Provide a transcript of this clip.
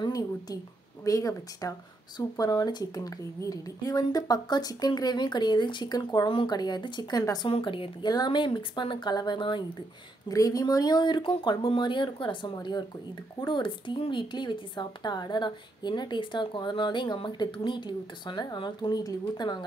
தண்ணி ஊற்றி வேக வச்சுட்டா சூப்பரான chicken gravy ready. இது வந்து பக்கா சிக்கன் கிரேவியும் கிடையாது, சிக்கன் குழம்பும் கிடையாது, சிக்கன் ரசமும் கிடையாது. எல்லாமே மிக்ஸ் பண்ண கலவை தான் இது. கிரேவி மாதிரியும் இருக்கும், குழம்பு மாதிரியும் இருக்கும், ரசம் மாதிரியும் இருக்கும். இது கூட ஒரு ஸ்டீம் இட்லி வச்சு சாப்பிட்டா அடடா என்ன டேஸ்ட்டாக இருக்கும். அதனால தான் எங்கள் அம்மா கிட்ட துணி இட்லி ஊற்ற சொன்னேன். ஆனால் துணி இட்லி ஊற்றினாங்க.